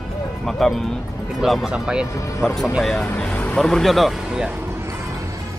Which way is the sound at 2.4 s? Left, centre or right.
Centre.